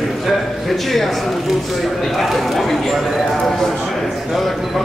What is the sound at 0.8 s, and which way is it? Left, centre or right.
Speech, centre.